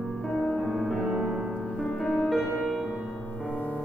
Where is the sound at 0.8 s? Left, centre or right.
Centre.